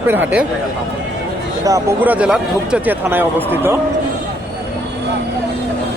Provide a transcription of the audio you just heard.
হাটে, এটা বগুড়া জেলার দুপচাঁচিয়া থানায় অবস্থিত।